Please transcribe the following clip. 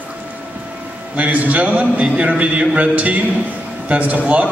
Ladies and gentlemen, the intermediate red team, best of luck.